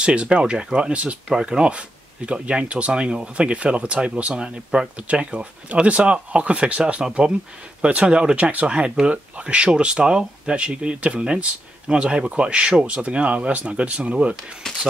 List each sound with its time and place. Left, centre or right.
0.0 s speech: centre